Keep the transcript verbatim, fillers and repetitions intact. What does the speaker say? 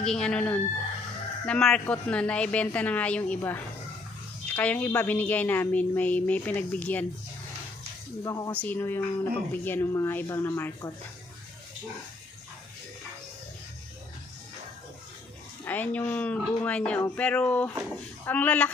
Naging ano nun, na markot nun, naibenta na nga yung iba. Tsaka yung iba binigay namin, may, may pinagbigyan. Ibang ko kung sino yung napagbigyan ng mga ibang na markot. Ayan yung bunga niya, oh. Pero ang lalaki.